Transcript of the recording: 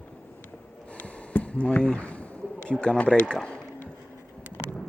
No i piłka na breaka.